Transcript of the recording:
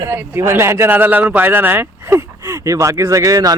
ती म्हणलं यांच्या नादाला लागून फायदा नाही, हे बाकी सगळे नॉन.